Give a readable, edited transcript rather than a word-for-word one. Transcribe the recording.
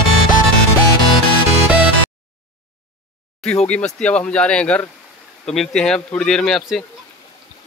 होगी मस्ती, अब हम जा रहे हैं घर, तो मिलते हैं अब थोड़ी देर में आपसे।